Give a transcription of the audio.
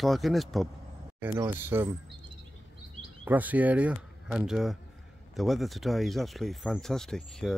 Like in this pub. A nice grassy area, and the weather today is absolutely fantastic.